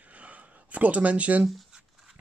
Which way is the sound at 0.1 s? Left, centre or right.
Right.